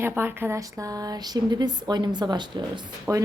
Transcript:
Merhaba arkadaşlar. Şimdi biz oyunumuza başlıyoruz.